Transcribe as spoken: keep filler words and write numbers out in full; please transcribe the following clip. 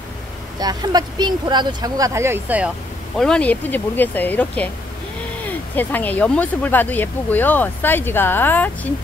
자, 한 바퀴 삥 돌아도 자구가 달려 있어요. 얼마나 예쁜지 모르겠어요. 이렇게 세상에 옆모습을 봐도 예쁘고요. 사이즈가 진짜.